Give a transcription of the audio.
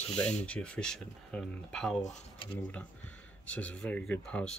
So the energy efficient and power and all that. So it's a very good power.